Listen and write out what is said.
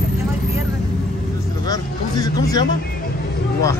Aquí no hay pierde. Este lugar, ¿cómo se dice? ¿Cómo se llama?